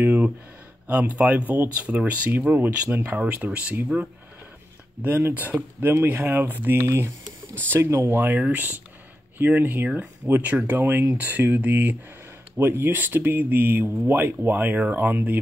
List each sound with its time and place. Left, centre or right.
0.0 s speech: right
3.2 s speech: centre
6.8 s speech: right
7.7 s speech: right